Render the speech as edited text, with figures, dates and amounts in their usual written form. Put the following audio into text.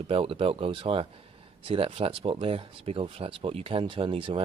The belt goes higher. See that flat spot there? It's a big old flat spot. You can turn these around.